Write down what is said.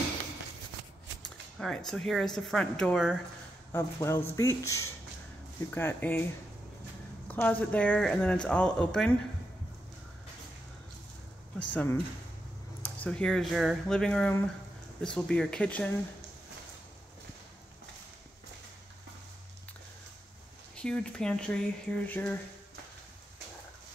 All right, so here is the front door of Wells Beach. You've got a closet there, and then it's all open with some, so here's your living room. This will be your kitchen. Huge pantry. Here's your